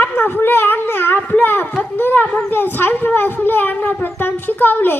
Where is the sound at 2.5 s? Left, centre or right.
Left.